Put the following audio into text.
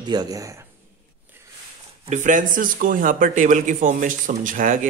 दिया गया है। डिफरेंसेस को यहाँ पर टेबल की फॉर्म में समझाया गया।